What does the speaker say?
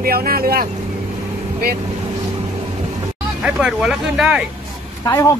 เดียวหน้าเรือ ปิด ให้เปิดหัวแล้วขึ้นได้ ใช้6